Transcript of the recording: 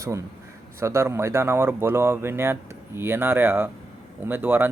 असून सदर मैदानावर बोलाविण्यात येणाऱ्या उमेदवारांची.